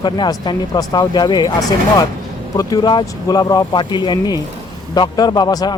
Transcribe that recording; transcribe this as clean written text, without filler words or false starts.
करण्यास त्यांनी प्रस्ताव द्यावे, असे मत पृथ्वीराज गुलाबराव पाटील यांनी डॉक्टर बाबासाहेब.